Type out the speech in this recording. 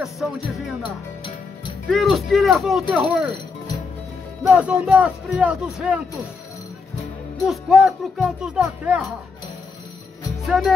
Divina, vírus que levou o terror nas ondas frias dos ventos, nos quatro cantos da terra.